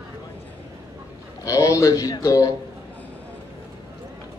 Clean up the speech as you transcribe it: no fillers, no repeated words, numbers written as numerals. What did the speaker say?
Awɔmedzitɔ.